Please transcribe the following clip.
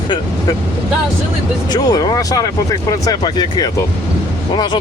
Да, жили без нього. Чули? Вона шаре по тих прицепах, яке тут. Вона ж.